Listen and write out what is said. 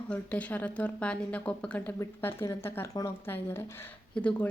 ಹೊರಟೆ. ಶರತ್ ಅವ್ರು ಬಾ, ನಿನ್ನ ಕೊಪ್ಪ ಗಂಟೆ ಬಿಟ್ಟು ಬರ್ತೀನಿ ಅಂತ ಕರ್ಕೊಂಡು ಹೋಗ್ತಾ ಇದ್ದಾರೆ. ಇದು.